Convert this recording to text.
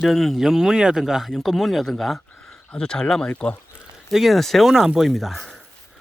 이런 연문이라든가 연꽃문이라든가 아주 잘 남아 있고, 여기는 새우는 안 보입니다.